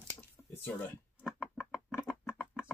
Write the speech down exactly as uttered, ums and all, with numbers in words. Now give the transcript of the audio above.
It sort of.